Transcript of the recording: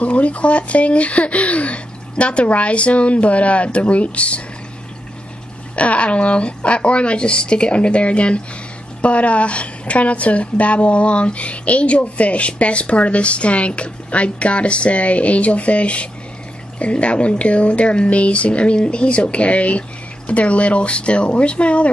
What do you call that thing? Not the rhizome, but the roots. I don't know. Or I might just stick it under there again. But try not to babble along. Angelfish, best part of this tank. I gotta say, angelfish. And that one too. They're amazing. I mean, he's okay, but they're little still. Where's my other